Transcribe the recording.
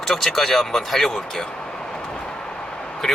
목적지까지 한번 달려볼게요.